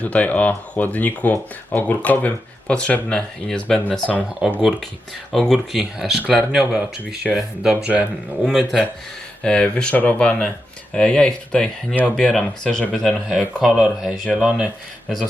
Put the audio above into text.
Tutaj o chłodniku ogórkowym. Potrzebne i niezbędne są ogórki. Ogórki szklarniowe, oczywiście dobrze umyte, wyszorowane. Ja ich tutaj nie obieram. Chcę, żeby ten kolor zielony został.